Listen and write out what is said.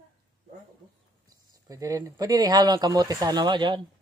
Pwede rin halo ang kamote sa ano mo dyan.